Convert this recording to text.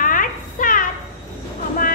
8 7.